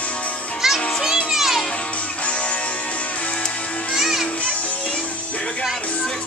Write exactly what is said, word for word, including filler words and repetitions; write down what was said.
Baby got a six.